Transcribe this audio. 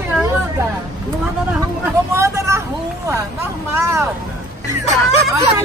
Anda. Como anda na rua. Como anda na rua, normal.